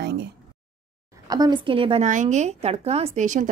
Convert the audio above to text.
अब हम इसके लिए बनाएंगे तड़का, स्पेशल।